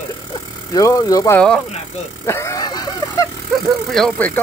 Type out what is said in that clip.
Yo, yo, pa hả? Yo, pe.